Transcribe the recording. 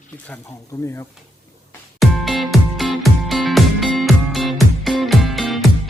ที่ขันห้องตรงนี้ครับ